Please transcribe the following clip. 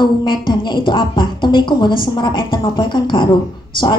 Medannya itu apa. Ten mriku mboten semerap enten nopo kan gak roh. Soalnya.